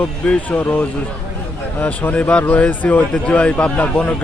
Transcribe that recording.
24 রোজ শনিবার রয়েছে ঐতিহ্যবাহী পাবনার বনগ্রাম।